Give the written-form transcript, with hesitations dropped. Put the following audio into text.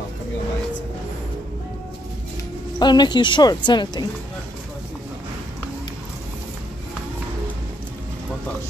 Kamil majica. Barem neki shorts, anything. Kontaš.